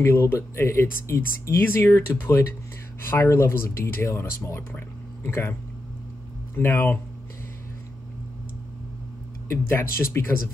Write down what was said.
Be a little bit, it's easier to put higher levels of detail on a smaller print, okay? Now, that's just because of